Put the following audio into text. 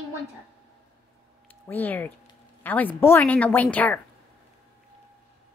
Winter. Weird. I was born in the winter.